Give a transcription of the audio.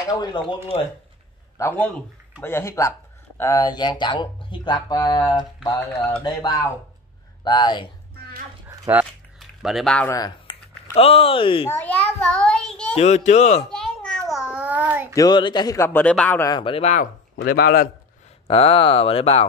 Có nguyên là quân rồi. Đạo quân bây giờ thiết lập dàn trận, thiết lập bờ đê bao. Đây. Bờ đê bao nè. Ơi. Chưa chưa. Chưa, để cho thiết lập bờ đê bao nè, bờ đê bao, bờ đê bao lên. Đó, bờ đê bao.